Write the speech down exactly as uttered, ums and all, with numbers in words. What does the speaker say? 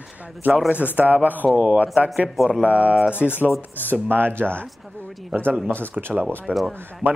Claures está bajo ataque por la Sea Sloth Sumaya. Ahorita no se escucha la voz, pero bueno.